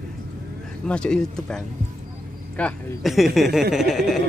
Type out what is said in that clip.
Masuk YouTube, Bang. Kah.